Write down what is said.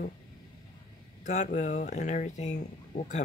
God will, and everything will come.